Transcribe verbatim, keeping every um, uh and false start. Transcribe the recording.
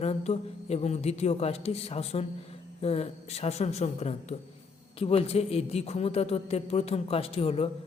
এবং দ্বিতীয় কাজটি শাসন শাসন সংক্রান্ত। কি বলছে? এই দ্বিক্ষমতা তত্ত্বের প্রথম কাজটি হলো।